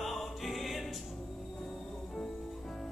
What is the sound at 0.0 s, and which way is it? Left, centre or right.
Music, centre.